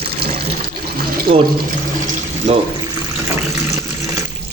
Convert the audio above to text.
Good. No.